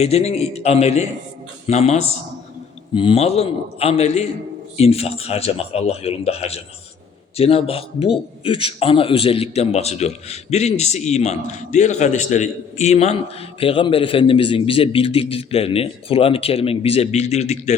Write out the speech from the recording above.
Bedenin ameli namaz, malın ameli infak, harcamak, Allah yolunda harcamak. Cenab-ı Hak bu üç ana özellikten bahsediyor. Birincisi iman. Değerli kardeşleri, iman Peygamber Efendimizin bize bildirdiklerini, Kur'an-ı Kerim'in bize bildirdiklerini.